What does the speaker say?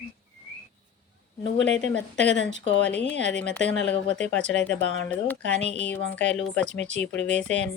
నువ్వులైతే మెత్తగా దంచుకోవాలి. అది మెత్తగా నలగకపోతే పచ్చడి అయితే బాగుండదు. కానీ ఈ వంకాయలు, పచ్చిమిర్చి ఇప్పుడు వేసే.